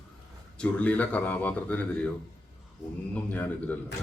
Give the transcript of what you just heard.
ചുരുളിയിലെ കഥാപാത്രത്തിനെതിരെയോ ഒന്നും ഞാൻ എതിരല്ല.